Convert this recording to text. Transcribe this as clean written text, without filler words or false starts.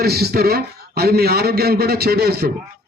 ఇస్తారో అది మీ ఆరోగ్యం కూడా చెడేస్తుంది.